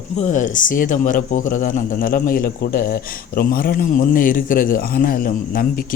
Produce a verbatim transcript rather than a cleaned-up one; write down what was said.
ரொம்ப சேதம் வரப்போகிறதான அந்த நிலைமையில கூட ஒரு மரணம் முன்னே இருக்கிறது. ஆனாலும் நம்பிக்கை.